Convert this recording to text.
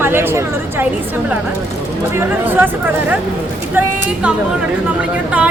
മലേഷ്യയിലുള്ളൊരു Chinese ടെമ്പിളാണ്. അപ്പോൾ ഇവരുടെ വിശ്വാസപ്രകാരം ഇത്രയും കമ്പുകളെടുത്ത് നമ്മളിങ്ങനെ.